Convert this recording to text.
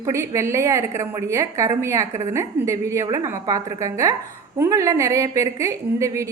இப்படி வெள்ளையாக இருக்கிற முடியை கருமையாக்குறதுன்னு இந்த வீடியோவில் நம்ம பார்த்துருக்கோங்க. உங்களில் நிறைய பேருக்கு இந்த வீடியோ.